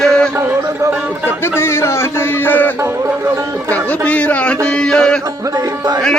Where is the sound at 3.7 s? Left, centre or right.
Centre.